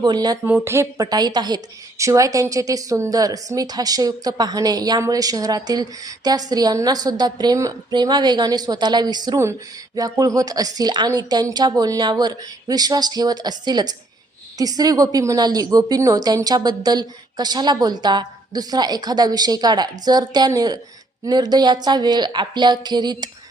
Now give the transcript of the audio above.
बोलण्यात मोठे पटाईत आहेत. शिवाय त्यांचे ते सुंदर स्मितहास्ययुक्त पाहणे यामुळे शहरातील त्या स्त्रियांनासुद्धा प्रेमावेगाने स्वतःला विसरून व्याकुळ होत असतील आणि त्यांच्या बोलण्यावर विश्वास ठेवत असतीलच. तिसरी गोपी म्हणाली, गोपींनो, त्यांच्याबद्दल कशाला बोलता? दुसरा एखादा विषय काढा. जर त्या निर्दयाचा वेळ आपल्या खेरीत.